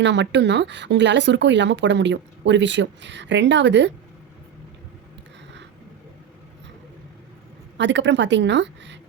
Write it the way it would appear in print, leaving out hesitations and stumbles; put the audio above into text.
மட்டும்தான் உங்களால் சுருக்கம் இல்லாமல் போட முடியும், ஒரு விஷயம். ரெண்டாவது, அதுக்கப்புறம் பார்த்தீங்கன்னா